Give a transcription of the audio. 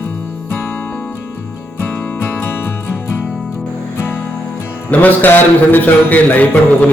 नमस्कार, मी संदीप साळुंके, लाईव्ह पण कोकण.